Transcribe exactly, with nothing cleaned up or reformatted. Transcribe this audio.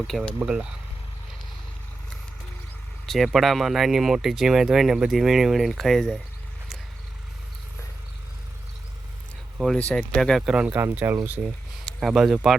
કહેવાય બગલા. જે પડામાં નાની મોટી જીવાત હોય ને બધી વીણી વીણીને ખાઈ જાય. ઓલી સાઈડ ભેગા કરવાનું કામ ચાલુ છે. આ બાજુ પાડો.